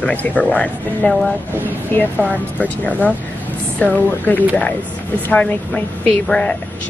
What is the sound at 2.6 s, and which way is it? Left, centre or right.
Speech, centre.